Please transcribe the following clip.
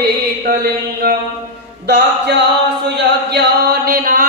लिङ्गं दक्ष सुयज्ञ।